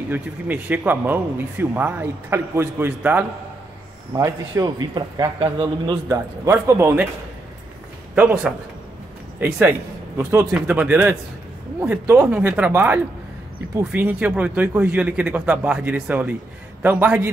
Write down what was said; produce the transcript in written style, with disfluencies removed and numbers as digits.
Eu tive que mexer com a mão e filmar e tal e coisa e coisa e tal. Mas deixa eu vir pra cá por causa da luminosidade. Agora ficou bom, né? Então, moçada, é isso aí. Gostou do serviço da Bandeirantes? Um retorno, um retrabalho. E por fim a gente aproveitou e corrigiu ali aquele negócio da barra de direção ali. Então, barra de